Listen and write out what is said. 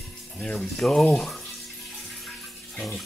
There we go.